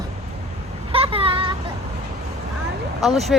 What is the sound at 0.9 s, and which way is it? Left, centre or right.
Vehicle, centre.